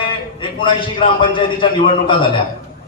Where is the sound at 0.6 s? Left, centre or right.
Left.